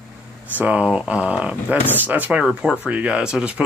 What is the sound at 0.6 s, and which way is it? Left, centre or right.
Speech, centre.